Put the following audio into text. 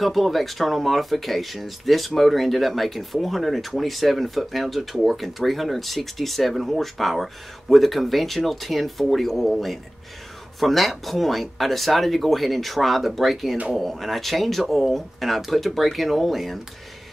Couple of external modifications, this motor ended up making 427 foot-pounds of torque and 367 horsepower with a conventional 1040 oil in it. From that point, I decided to go ahead and try the break-in oil, and I changed the oil and I put the break-in oil in.